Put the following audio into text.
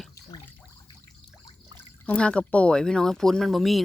ลงหากระโปยพี่น้องฝนมันบ่มี